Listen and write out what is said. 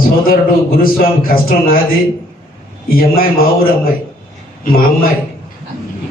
సోదరుడు గురుస్వామి కష్టం నాది. ఈ అమ్మాయి మా ఊరు అమ్మాయి, మా అమ్మాయి.